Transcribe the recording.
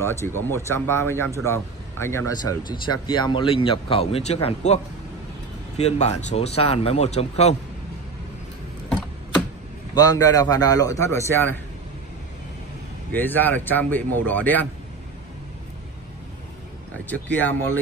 Nó chỉ có 135 triệu đồng. Anh em đã sở hữu chiếc xe Kia Morning nhập khẩu nguyên chiếc Hàn Quốc, phiên bản số sàn máy 1.0. Vâng, đây là phần nội thất của xe này. Ghế da được trang bị màu đỏ đen. Đấy, chiếc Kia Morning.